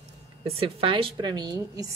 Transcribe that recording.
Você faz para mim e